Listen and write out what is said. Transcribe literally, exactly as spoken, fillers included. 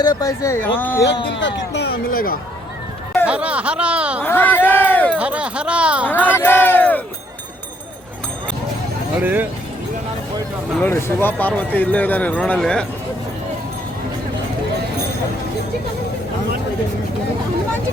पैसे. एक दिन का कितना मिलेगा? ಹರ ಹರ ಹರ ಹರ. ನೋಡಿ ನೋಡಿ, ಶಿವ ಪಾರ್ವತಿ ಇಲ್ಲೇ ಇದ್ದಾರೆ ರೋಡಲ್ಲಿ.